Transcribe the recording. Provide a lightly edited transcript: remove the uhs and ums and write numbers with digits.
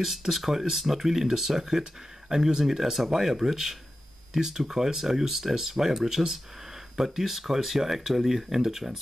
This coil is not really in the circuit. I'm using it as a wire bridge. These two coils are used as wire bridges, but these coils here are actually in the